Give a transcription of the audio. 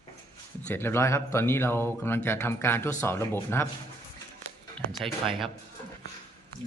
เสร็จเรียบร้อยครับ ตอนนี้เรากำลังจะทำการทดสอบระบบนะครับ การใช้ไฟครับ